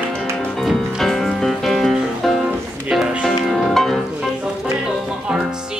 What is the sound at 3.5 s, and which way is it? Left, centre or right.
Music, centre.